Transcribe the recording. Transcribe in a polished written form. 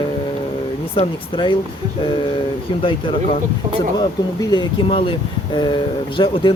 Nissan X-Trail, Hyundai Terracan. Це два автомобілі, які мали вже один.